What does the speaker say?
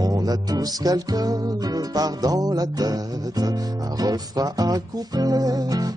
On a tous quelque part dans la tête un refrain, un couplet.